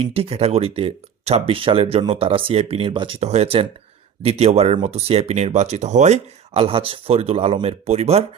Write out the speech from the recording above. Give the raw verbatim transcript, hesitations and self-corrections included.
তিনটি ক্যাটাগরিতে ছাব্বিশ সালের জন্য তারা সিআইপি নির্বাচিত হয়েছেন। দ্বিতীয়বারের মতো সিআইপি নির্বাচিত হওয়ায় আলহাজ ফরিদুল আলমের পরিবার।